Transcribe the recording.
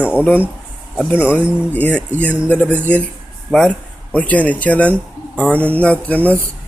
Olun. Abone olun, yanında da bir zil var. O çanı çalın. Anında attığımız.